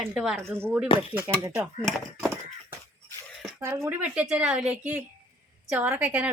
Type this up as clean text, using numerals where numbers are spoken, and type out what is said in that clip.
രണ്ട് വർഗം കൂടി വെട്ടിയേക്കാൻ കേട്ടോ. വർഗം കൂടി വെട്ടിവെച്ചാൽ രാവിലേക്ക് ചോറൊക്കെ വെക്കാൻ.